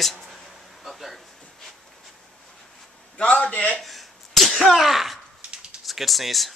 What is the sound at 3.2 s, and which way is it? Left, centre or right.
Speech, left.